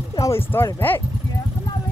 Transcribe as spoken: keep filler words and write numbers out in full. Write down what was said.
You always start it back. Yeah, come on.